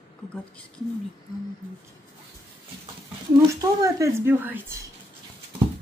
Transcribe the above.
Колготки скинули, холодненькие. Ну что вы опять сбиваете?